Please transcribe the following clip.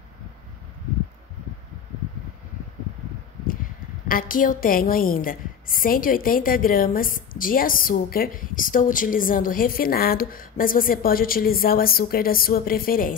Aqui eu tenho ainda 180 gramas de açúcar, estou utilizando refinado, mas você pode utilizar o açúcar da sua preferência.